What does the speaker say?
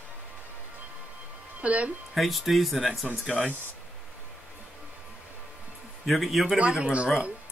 Pardon? HD's the next one to go. You're going to be the runner-up.